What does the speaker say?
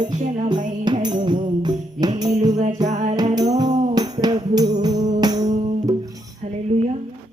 క్షణమైనను నిలువ జాలను ప్రభు. హల్లెలూయా.